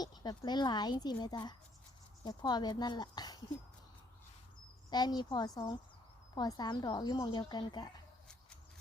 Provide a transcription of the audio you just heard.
แบบหลายๆจังซี่แหมจ้ะ อยากพ้อแบบนั้นล่ะ แต่อันนี้พ้อสอง พ้อสามดอกอยู่หม่องเดียวกันกะ